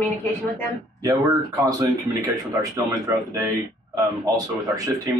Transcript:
Communication with them? Yeah, we're constantly in communication with our steelmen throughout the day, also with our shift team